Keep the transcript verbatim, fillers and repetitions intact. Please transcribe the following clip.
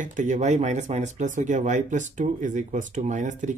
तो ये y minus minus plus हो गया, y plus two is equals to minus three.